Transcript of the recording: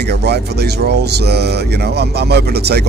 Are right for these roles. You know, I'm open to take